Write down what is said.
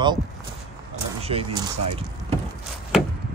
Well, and let me show you the inside.